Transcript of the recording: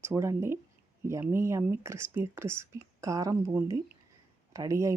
చూడండి, యమ్మీ యమ్మీ crispy crispy కారం boondi ready.